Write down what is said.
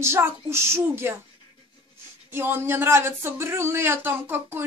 Пиджак у Шуги. И он мне нравится брюнетом, какой.